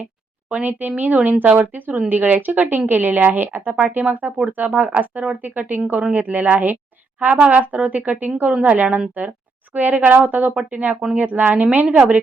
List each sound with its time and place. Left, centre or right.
0.5 s a woman's voice: right